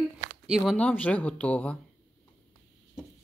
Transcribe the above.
І вона вже готова.